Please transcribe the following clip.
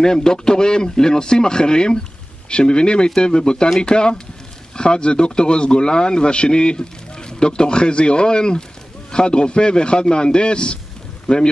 שניהם דוקטורים לנושאים אחרים שמבינים היטב בבוטניקה. אחד זה דוקטור עוז גולן והשני דוקטור חזי אורן, אחד רופא ואחד מהנדס, והם